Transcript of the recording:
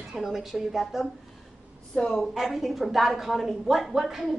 And I'll make sure you get them. So everything from bad economy, what kind of